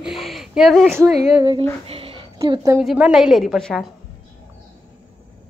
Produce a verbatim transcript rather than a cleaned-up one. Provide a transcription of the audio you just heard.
ये देख लो, ये देख लो कि बदतमीजी। मैं नहीं ले रही प्रसाद।